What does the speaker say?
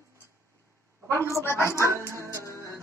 Apa? Obatnya.